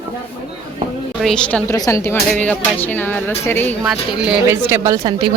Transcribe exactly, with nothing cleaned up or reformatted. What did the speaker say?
ಇಷ್ಟಂತೂ ಸಂತಿ ಮಾಡೇವಿ ಈಗ ಅಪ್ಪಾಜಿ ನಾವೆಲ್ಲ ಸೇರಿ. ಈಗ ಮತ್ತೆ ಇಲ್ಲಿ ವೆಜಿಟೇಬಲ್ ಸಂತಿ.